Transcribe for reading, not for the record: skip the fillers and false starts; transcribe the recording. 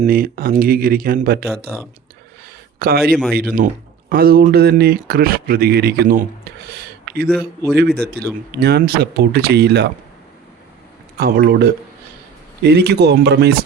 തന്നെ അംഗീകരിക്കാൻ പറ്റാത്ത കാര്യമായിരുന്നു. അതുകൊണ്ട് തന്നെ കൃഷ് പ്രതികരിക്കുന്നു, ഇത് ഒരു വിധത്തിലും ഞാൻ സപ്പോർട്ട് ചെയ്യില്ല. അവളോട് എനിക്ക് കോംപ്രമൈസ്.